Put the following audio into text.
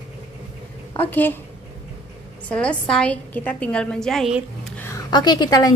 Oke, selesai. Kita tinggal menjahit. Oke, kita lanjut.